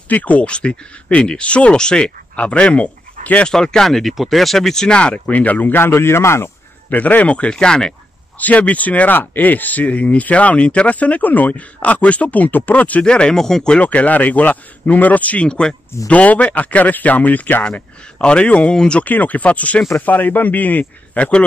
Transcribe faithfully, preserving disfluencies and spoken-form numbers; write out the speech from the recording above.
I costi. Quindi solo se avremo chiesto al cane di potersi avvicinare, quindi allungandogli la mano, vedremo che il cane si avvicinerà e si inizierà un'interazione con noi. A questo punto procederemo con quello che è la regola numero cinque, dove accarezziamo il cane. Ora, io un giochino che faccio sempre fare ai bambini è quello